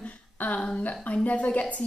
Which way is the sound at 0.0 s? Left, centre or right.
Left.